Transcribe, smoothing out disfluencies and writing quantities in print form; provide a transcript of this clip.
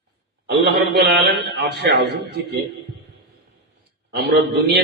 আল্লাহ রাব্বুল আলামিন আরশে আযম থেকে আমরা দুনিয়া।